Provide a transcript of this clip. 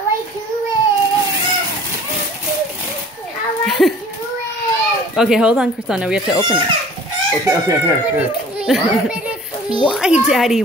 I do it? How I do it? Okay, hold on, Chrisana. We have to open it. Okay, here. Open it for me. Why, Daddy?